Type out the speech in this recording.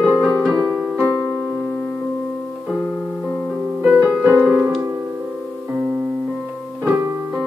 (no speech)